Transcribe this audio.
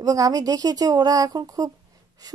এবং আমি দেখি যে ওরা এখন খুব।